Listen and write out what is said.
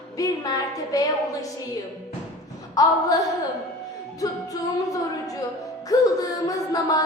Bir mertebeye ulaşayım. Allah'ım, tuttuğumuz orucu, kıldığımız namaz.